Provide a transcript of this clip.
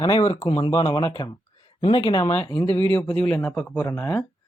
அனைவருக்கும் அன்பான வணக்கம். இன்றைக்கி நாம் இந்த வீடியோ பதிவில் என்ன பார்க்க போகிறோன்னா,